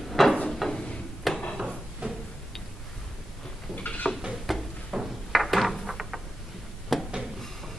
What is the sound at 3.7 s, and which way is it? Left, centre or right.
Dishes, left.